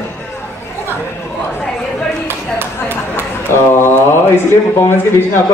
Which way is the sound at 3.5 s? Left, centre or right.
Left.